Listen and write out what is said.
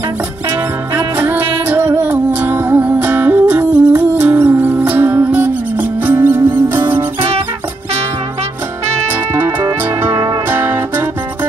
I.